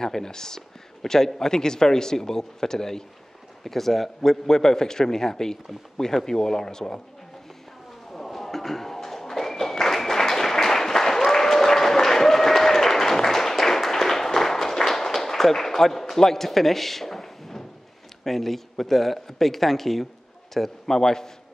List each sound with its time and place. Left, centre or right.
0.0 s speech: left
3.6 s speech: centre
4.5 s speech: centre
8.1 s a sound: centre
18.2 s speech: centre